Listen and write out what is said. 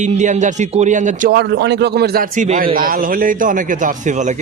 Indian jersey, Korean jersey, অনেক রকমের jersey বের হয়ে গেছে। লাল হলেই তো অনেকে জার্সি বলে।